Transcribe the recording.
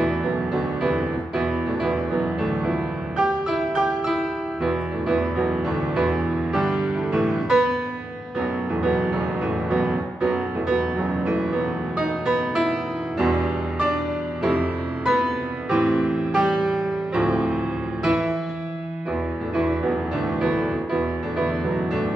(no speech)